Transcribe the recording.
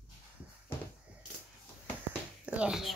Nie.